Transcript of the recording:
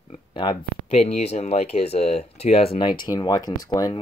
I've been using like his 2019 Watkins Glen.